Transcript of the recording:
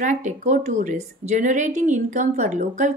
Attract eco-tourists, generating income for local.